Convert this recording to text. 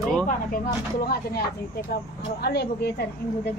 Ko. Pa na ke ngam tulung ate ne ajing te ka aro ale bo ge tan inggu de.